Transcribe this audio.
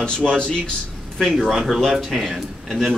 On Soazic's finger on her left hand, and then